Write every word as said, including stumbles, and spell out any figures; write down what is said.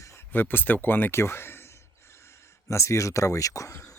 Випустив коників на свіжу травичку.